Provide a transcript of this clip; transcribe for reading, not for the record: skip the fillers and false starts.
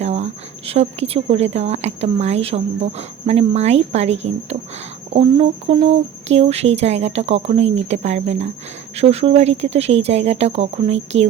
দেওয়া, সব কিছু করে দেওয়া একটা মাই সম্ভব, মানে মাই পারে, কিন্তু অন্য কোনো কেউ সেই জায়গাটা কখনোই নিতে পারবে না। শ্বশুরবাড়িতে তো সেই জায়গাটা কখনোই কেউ।